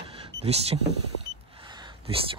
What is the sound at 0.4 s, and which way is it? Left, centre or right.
Speech, right.